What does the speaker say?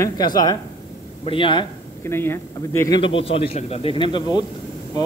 कैसा है, बढ़िया है कि नहीं है? अभी देखने में तो बहुत स्वादिष्ट लग रहा है, देखने में तो बहुत।